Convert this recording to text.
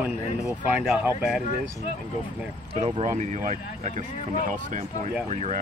And we'll find out how bad it is and go from there. But overall, I mean, you like, I guess, from the health standpoint, where you're at.